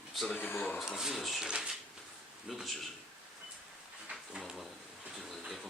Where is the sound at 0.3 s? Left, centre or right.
Left.